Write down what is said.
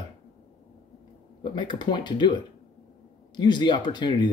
But make a point to do it. Use the opportunity.